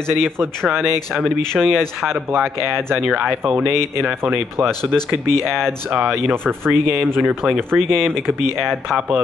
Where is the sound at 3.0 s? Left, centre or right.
Centre.